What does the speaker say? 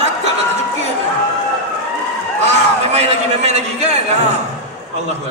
Cakap lah tercekik. Ah, main-main lagi, main-main lagi kan. Ah. Allah.